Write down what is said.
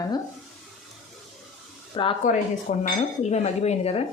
ఇప్పుడు ఆకుకూర వేసేసుకుంటున్నాను. ఉల్లిపాయ మగ్గిపోయింది కదా.